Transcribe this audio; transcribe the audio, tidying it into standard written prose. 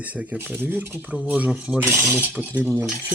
Як я перевірку проводжу, може, комусь потрібні.